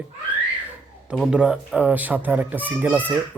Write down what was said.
তো বন্ধুরা, সাথে আর একটা সিঙ্গেল আছে।